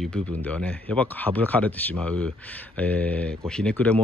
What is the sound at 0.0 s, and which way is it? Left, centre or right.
Speech, centre.